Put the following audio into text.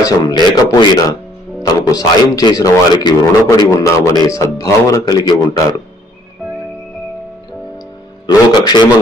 అవకాశం లేకపోయినా తమకు సాయం చేసిన వారికి రుణపడి ఉన్నామనే సద్భావన కలిగి ఉంటారు. లోకక్షేమం.